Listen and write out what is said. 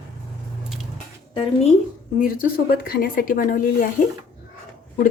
तर मी मिरचूसोबत खाण्यासाठी बनवलेली आहे.